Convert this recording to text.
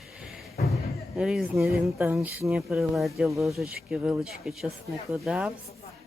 Різні вінтажні приладдя, ложечки, вилочки, часникодавство.